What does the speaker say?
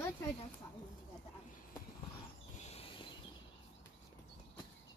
Gonna try that side when you get down.